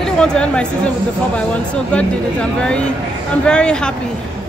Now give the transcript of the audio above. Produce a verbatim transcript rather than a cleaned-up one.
I really want to end my season with the four by one, so God did it. I'm very, I'm very happy.